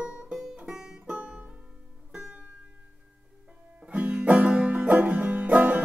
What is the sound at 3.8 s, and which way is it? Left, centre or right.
Music, centre.